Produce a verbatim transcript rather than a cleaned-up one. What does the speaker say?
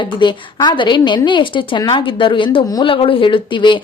ಆದರೆ ನಿನ್ನೆಯಷ್ಟೇ ಚೆನ್ನಾಗಿದ್ದರು ಎಂದು ಮೂಲಗಳು ಹೇಳುತ್ತಿವೆ.